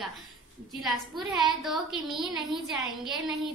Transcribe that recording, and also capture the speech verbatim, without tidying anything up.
बिलासपुर है दो किमी, नहीं जाएंगे नहीं।